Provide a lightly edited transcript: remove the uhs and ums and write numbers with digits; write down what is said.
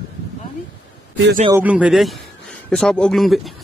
यो चाहिँ ओग्लुङ फेदी है, यो सब ओग्लुङ।